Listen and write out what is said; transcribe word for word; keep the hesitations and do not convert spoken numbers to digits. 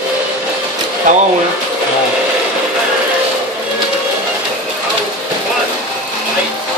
Estamos a uno. No.